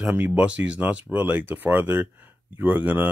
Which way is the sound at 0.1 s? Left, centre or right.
Centre.